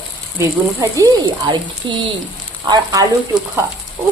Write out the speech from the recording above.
বেগুন ভাজি আর ঘি আর আলু চোখা।